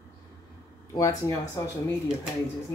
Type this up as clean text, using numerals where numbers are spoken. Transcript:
Watching y'all social media pages.